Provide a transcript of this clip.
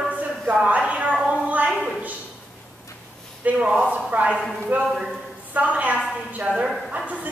Of God in our own language. They were all surprised and bewildered. Some asked each other, "What does